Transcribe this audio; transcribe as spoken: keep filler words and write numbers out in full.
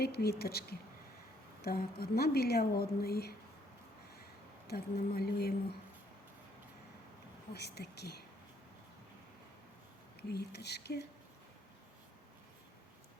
Квіточки. Так, одна біля одної. Так, намалюємо ось такі квіточки.